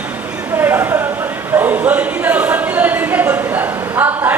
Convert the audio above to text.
ಇದು ಬೇಡ ಕಣಪ್ಪ. ಅವ್ರು ಬದುಕಿದಾರೋ ಸತ್ತಿದಾರೋ ನಿನಗೆ ಗೊತ್ತಿಲ್ಲ. ಆ.